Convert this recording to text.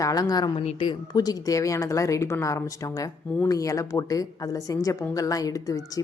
அலங்காரம் பண்ணிட்டு பூஜைக்கு தேவையானதெல்லாம் ரெடி பண்ண ஆரம்பிச்சிட்டோங்க. 3 இலை போட்டு அதில் செஞ்ச பொங்கல்லாம் எடுத்து வச்சு.